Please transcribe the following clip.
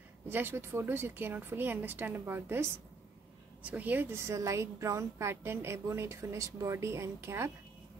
Just with photos you cannot fully understand about this. So here this is a light brown patterned ebonite finished body and cap.